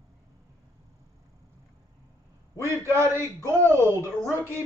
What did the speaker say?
We've got a gold rookie